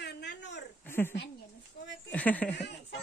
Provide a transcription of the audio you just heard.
Nur. Kowe ki.